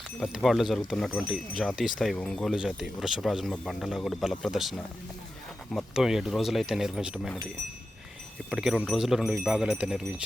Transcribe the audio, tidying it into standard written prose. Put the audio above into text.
పత్తిపాడులో జరుగుతున్నటువంటి జాతీయ స్థాయి ఒంగోలు జాతి వృషభరాజమ్మ బండలాగుడు బల ప్రదర్శన మొత్తం 7 రోజులైతే నిర్వహించడమైనది. ఇప్పటికే 2 రోజులు 2 విభాగాలు అయితే నిర్వహించి.